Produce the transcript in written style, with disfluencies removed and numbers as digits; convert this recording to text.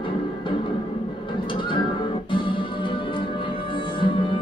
(no speech)